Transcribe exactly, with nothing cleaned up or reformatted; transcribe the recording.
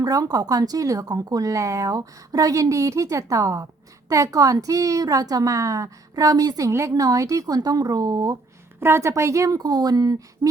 ร้องขอความช่วยเหลือของคุณแล้ว เรายินดีที่จะตอบ แต่ก่อนที่เราจะมา เรามีสิ่งเล็กน้อยที่คุณต้องรู้ เราจะไปเยี่ยมคุณ